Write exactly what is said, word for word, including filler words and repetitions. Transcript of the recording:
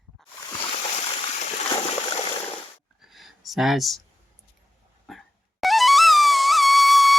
સાસ.